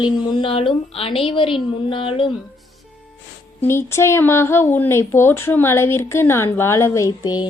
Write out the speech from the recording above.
முன்னாலும் அனைவரின் முன்னாலும் நிச்சயமாக உன்னை போற்றும் அளவிற்கு நான் வாழ வைப்பேன்.